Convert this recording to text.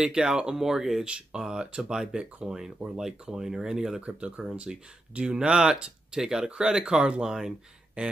Take out a mortgage to buy Bitcoin or Litecoin or any other cryptocurrency. Do not take out a credit card line.